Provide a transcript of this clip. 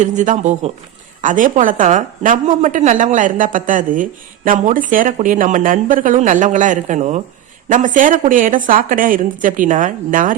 பிரிஞ்சுதான் போகும். அதே போலதான் நம்ம மட்டும் நல்லவங்களா இருந்தா பத்தாது, நம்மோடு சேரக்கூடிய நம்ம நண்பர்களும் நல்லவங்களா இருக்கணும். நம்ம சேரக்கூடிய இடம் சாக்கடையா இருந்துச்சு அப்படின்னா நாரி.